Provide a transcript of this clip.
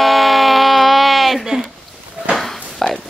5.